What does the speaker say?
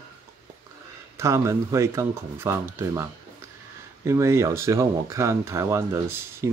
他们会更恐慌，对吗？因为有时候我看台湾的新。